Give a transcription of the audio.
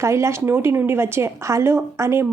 కైలాష్ నోటి నుండి వచ్చే హలో అనే.